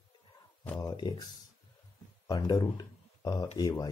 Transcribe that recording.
x under root ay.